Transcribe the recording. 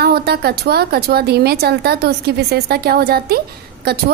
होता कछुआ, कछुआ धीमे चलता तो उसकी विशेषता क्या हो जाती? कछुआ।